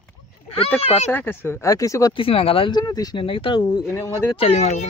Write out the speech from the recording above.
এটা কথা রাখছো আর কিছু করতিস না, গালার জন্য দিস না নাকি তোরা আমাদের চালিয়ে মারবো।